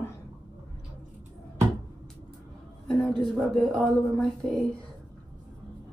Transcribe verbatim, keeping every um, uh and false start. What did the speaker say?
And I just rub it all over my face.